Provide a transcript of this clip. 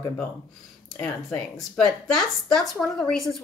Bone and things. But that's one of the reasons.